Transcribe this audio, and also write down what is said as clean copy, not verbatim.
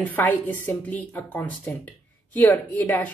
And phi is simply a constant. Here A dash